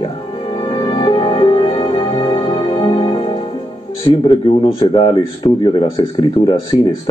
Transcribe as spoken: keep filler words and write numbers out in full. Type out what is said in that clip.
Siempre que uno se da al estudio de las Escrituras sin estar